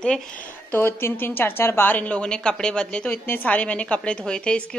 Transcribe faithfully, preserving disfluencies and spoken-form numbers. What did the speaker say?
थे तो तीन तीन चार चार बार इन लोगों ने कपड़े बदले, तो इतने सारे मैंने कपड़े धोए थे इसकी।